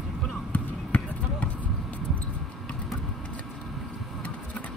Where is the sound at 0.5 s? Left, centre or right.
Left.